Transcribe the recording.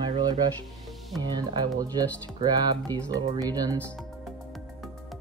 My roller brush, and I will just grab these little regions.